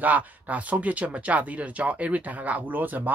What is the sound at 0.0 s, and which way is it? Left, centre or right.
Speech, right.